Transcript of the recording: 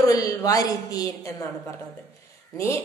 വാരിസീൻ എന്നാണ് പറഞ്ഞത്. നീ